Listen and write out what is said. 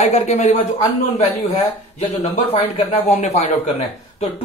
करके मेरे पास जो अननोन वैल्यू है या जो नंबर फाइंड करना है वो हमने फाइंड आउट करना है। तो।